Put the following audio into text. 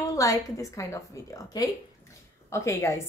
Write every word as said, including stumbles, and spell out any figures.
Like this kind of video, okay? Okay guys.